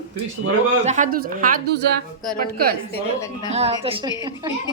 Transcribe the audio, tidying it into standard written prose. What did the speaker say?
जा, हात धुजा, हात धुजा पटकन. हा, तसं.